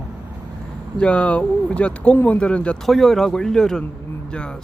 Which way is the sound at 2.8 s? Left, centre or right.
Centre.